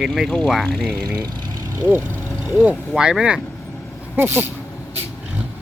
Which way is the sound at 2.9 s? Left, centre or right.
Centre.